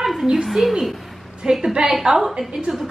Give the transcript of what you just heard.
And you've seen me take the bag out and into the